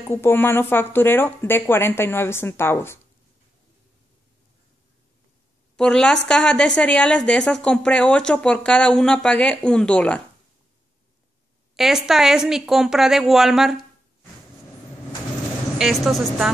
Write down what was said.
Cupón manufacturero de 49 centavos. Por las cajas de cereales, de esas compré 8, por cada una pagué $1. Esta es mi compra de Walmart. Estos están